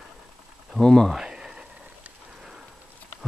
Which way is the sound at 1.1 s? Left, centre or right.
Centre.